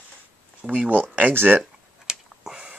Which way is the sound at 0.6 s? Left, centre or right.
Right.